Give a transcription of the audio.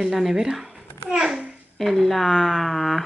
En la nevera. En la...